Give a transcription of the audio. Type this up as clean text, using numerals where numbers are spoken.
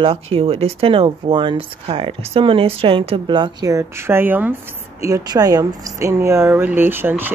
Block you with this Ten of Wands card. Someone is trying to block your triumphs in your relationship.